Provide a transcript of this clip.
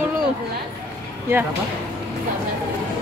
Ya. Berapa?